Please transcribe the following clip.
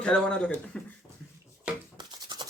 Telefona dökeceğim.